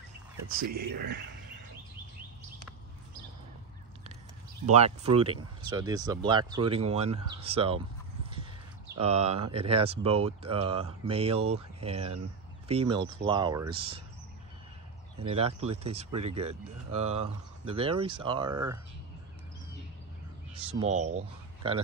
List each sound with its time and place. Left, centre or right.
0.5 s speech: right
4.6 s speech: centre
8.9 s speech: centre
15.2 s speech: centre
20.5 s speech: centre